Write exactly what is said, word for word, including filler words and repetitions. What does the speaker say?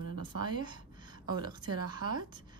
النصايح أو الاقتراحات.